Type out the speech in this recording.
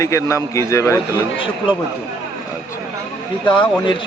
মালিকের নাম কি যে বাড়িতে? শুক্লবৈদ্য। আচ্ছা। পিতা অনিল।